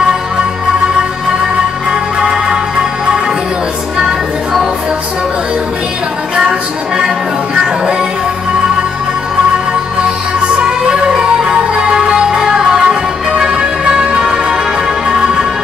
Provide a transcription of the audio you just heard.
We could waste the night with an old film, smoke a little weed on the couch in the back room, hide away. Say you never let me go.